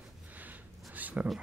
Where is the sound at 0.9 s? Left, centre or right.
Right.